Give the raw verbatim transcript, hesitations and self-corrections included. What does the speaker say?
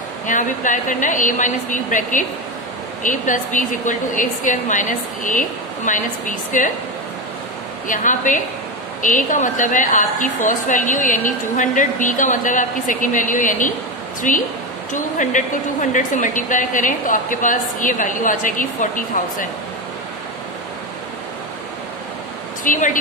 यहाँ भी अप्लाई करना है A minus B bracket A plus B is equal to A square minus A minus B square. यहाँ पे ए का मतलब है आपकी फर्स्ट वैल्यू यानी two hundred, B का मतलब है आपकी सेकंड वैल्यू यानी three. Two hundred को टू हंड्रेड से मल्टीप्लाई करें तो आपके पास ये वैल्यू आ जाएगी forty thousand. Three multi.